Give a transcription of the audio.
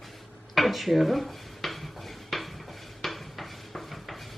Açıyorum.